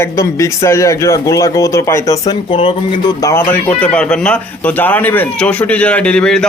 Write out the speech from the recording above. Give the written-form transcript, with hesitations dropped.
একদম বিগ সাইজে একজোড়া গোল্লা কবুতর পাইতেছেন, কোনো রকম কিন্তু দামাদামি করতে পারবেন না। তো যারা নেবেন 64 জেলায় ডেলিভারি।